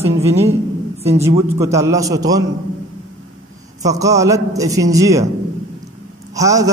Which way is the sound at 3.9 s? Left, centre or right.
Centre.